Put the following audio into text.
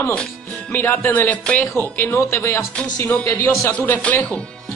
Mírate en el espejo, que no te veas tú, sino que Dios sea tu reflejo.